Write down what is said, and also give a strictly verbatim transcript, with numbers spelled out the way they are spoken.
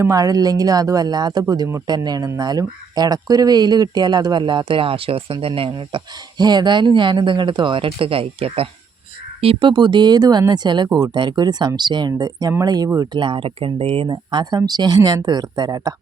മഴ ഇല്ലെങ്കിലും അത് വല്ലാത്ത ബുദ്ധിമുട്ട് തന്നെയാണ്. എന്നാലും ഇടയ്ക്കൊരു വെയിൽ കിട്ടിയാൽ അത് വല്ലാത്തൊരു ആശ്വാസം തന്നെയാണ് കേട്ടോ. ഏതായാലും ഞാനിതിങ്ങോട്ട് തോരട്ട് കഴിക്കട്ടെ. ഇപ്പോൾ പുതിയത് വന്ന ചില കൂട്ടുകാർക്കൊരു സംശയമുണ്ട്, നമ്മൾ ഈ വീട്ടിൽ ആരൊക്കെ ഉണ്ടെന്ന്. ആ സംശയം ഞാൻ തീർത്തരാം കേട്ടോ.